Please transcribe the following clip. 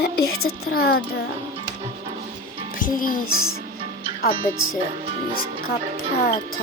I chcę tradę. Please. ABC, please, KP.